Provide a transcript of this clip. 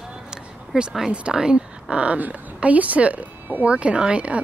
Here's Einstein. I used to work in